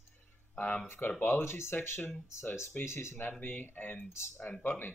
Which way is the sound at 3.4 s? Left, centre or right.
Left.